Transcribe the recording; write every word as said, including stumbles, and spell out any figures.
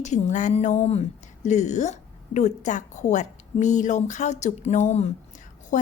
ถึงลานนม หรือดูดจากขวดมีลมเข้าจุกนม ควร